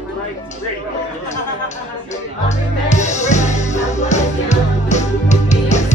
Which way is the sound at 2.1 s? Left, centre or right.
Centre.